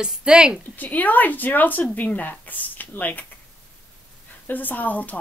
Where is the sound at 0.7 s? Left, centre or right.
Left.